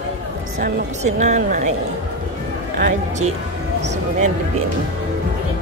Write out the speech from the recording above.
Kasama ko si Nanay, Aji, si Melvin.